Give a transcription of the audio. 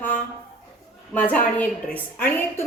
हा माझा आणि एक ड्रेस आणि एक.